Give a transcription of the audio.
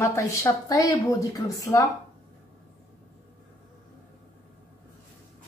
مطيشه طيب وديك البصله.